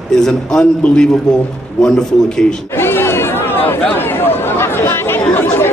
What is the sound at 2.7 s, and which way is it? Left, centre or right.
Chatter, left.